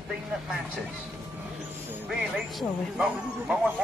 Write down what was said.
Thing that matters. Really? Sorry. My